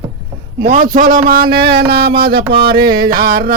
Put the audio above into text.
মুসলমানে নামাজ পড়ে আর।